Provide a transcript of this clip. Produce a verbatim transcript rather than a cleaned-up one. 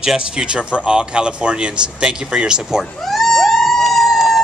Just future for all Californians. Thank you for your support.